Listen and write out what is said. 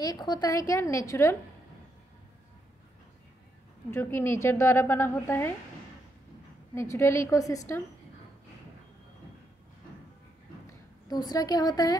एक होता है क्या? नेचुरल, जो कि नेचर द्वारा बना होता है, नेचुरल इकोसिस्टम। दूसरा क्या होता है?